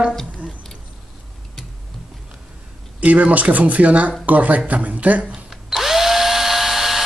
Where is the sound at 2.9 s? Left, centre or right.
Right.